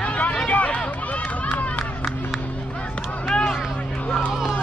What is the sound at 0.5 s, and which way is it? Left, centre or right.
Run, left.